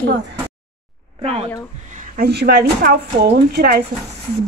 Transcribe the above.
Pronto. A gente vai limpar o forno, tirar esses